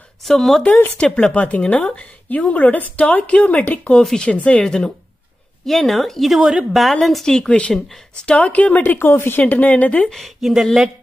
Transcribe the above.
So முதல் ஸ்டெப்ல பார்த்தீங்கன்னா இவங்களோட ஸ்டாக்கியோமெட்ரிக் கோஎஃபிஷியன்ஸை எழுதணும். ஏன்னா இது ஒரு balanced equation. Stoichiometric கோஎஃபிஷியன்ட்னா என்னது? இந்த.